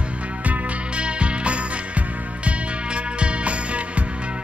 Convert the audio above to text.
(no speech)